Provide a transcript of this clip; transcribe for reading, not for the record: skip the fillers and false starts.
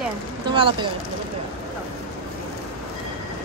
Então vai lá pegar, minha filha, vai pegar.